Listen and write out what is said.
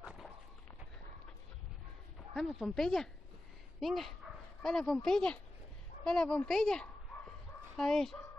Vamos, Pompeya. Venga, hola Pompeya. Hola Pompeya. A ver.